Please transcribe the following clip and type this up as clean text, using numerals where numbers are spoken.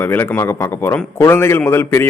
விளக்கமாக பார்க்க போகிறோம். குழந்தைகள் முதல் பெரிய